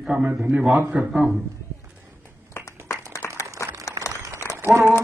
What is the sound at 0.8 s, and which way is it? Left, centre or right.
Speech, right.